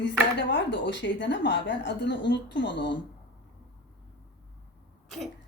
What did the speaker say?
Denizlerde vardı o şeyden ama ben adını unuttum onun.